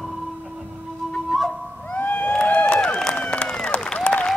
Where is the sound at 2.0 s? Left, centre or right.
Left.